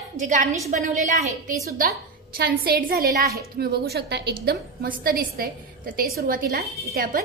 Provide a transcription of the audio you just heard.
जे garnish बनवलेलं आहे ते सुद्धा छान सेट झालेलं आहे. तुम्ही बघू शकता एकदम मस्त दिसतंय. तर ते सुरुवातीला इथे आपण.